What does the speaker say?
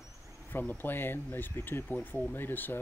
From the plan needs to be 2.4 metres, so